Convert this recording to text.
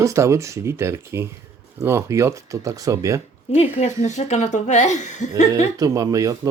Zostały trzy literki. No, J to tak sobie. Jejku, ja narzekam na to B. Tu mamy J, no.